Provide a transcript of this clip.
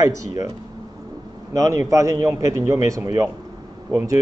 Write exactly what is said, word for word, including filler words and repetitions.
太挤了，然后你发现用 padding 就没什么用，我们就。